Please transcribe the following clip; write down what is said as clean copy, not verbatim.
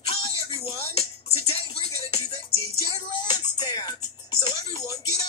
Hi everyone! Today we're gonna do the DJ Lance dance. So everyone get